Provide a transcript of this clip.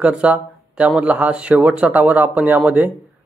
एकरचा, त्यामधला हा शेवटचा टावर आपण यामध्ये.